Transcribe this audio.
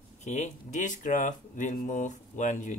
Okay, this graph will move 1 unit.